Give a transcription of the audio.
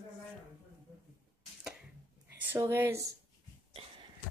So guys.